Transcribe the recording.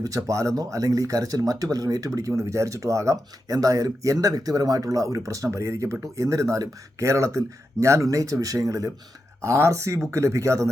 ലഭിച്ച പാലെന്നോ അല്ലെങ്കിൽ ഈ കരച്ചിൽ മറ്റു പലരും ഏറ്റുപിടിക്കുമെന്ന് വിചാരിച്ചിട്ടോ ആകാം. എന്തായാലും എന്റെ വ്യക്തിപരമായിട്ടുള്ള ഒരു പ്രശ്നം പരിഹരിക്കപ്പെട്ടു. എന്നിരുന്നാലും കേരളത്തിൽ ഞാൻ ഉന്നയിച്ച വിഷയങ്ങളിൽ RC book ലഭിക്കാത്ത